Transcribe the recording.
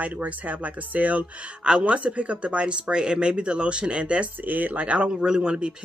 Bodyworks have like a sale. I want to pick up the body spray and maybe the lotion, and that's it. Like, I don't really want to be